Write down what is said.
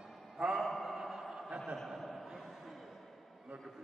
Huh? Look at